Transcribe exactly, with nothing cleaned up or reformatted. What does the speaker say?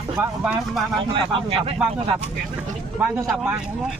วางวางวางวางโทรศัพท์วางโทรศัพท์วางโทรศัพท์วางโทรศัพท์วาง